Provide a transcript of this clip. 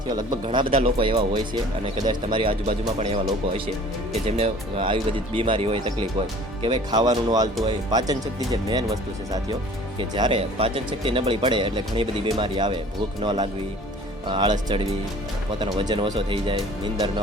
લગભગ ઘણા બધા લોકો એવા હોય છે અને કદાચ તમારી આજુબાજુમાં પણ એવા લોકો હશે કે જેમને આવી બધી બીમારી હોય, તકલીફ હોય કે ભાઈ ખાવાનું ન હાલતું હોય. પાચન શક્તિ જે મેન વસ્તુ છે સાથીઓ, કે જ્યારે પાચન શક્તિ નબળી પડે એટલે ઘણી બધી બીમારી આવે. ભૂખ ન લાગવી, આળસ ચડવી, પોતાનો વજન ઓછો થઈ જાય, નીંદર ન.